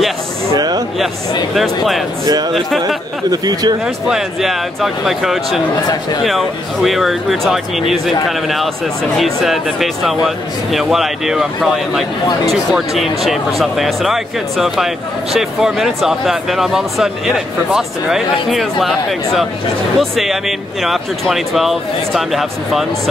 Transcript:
Yes. Yeah? Yes. There's plans. Yeah, there's plans in the future? There's plans, yeah. I talked to my coach, and you know, we were talking and using kind of analysis, and he said that based on what I do, I'm probably in like 2:14 shape or something. I said, all right, good. So if I shave 4 minutes off that, then I'm all of a sudden in it for Boston, right? And he was laughing. So we'll see. I mean, you know, after 2012, it's time to have some fun. So.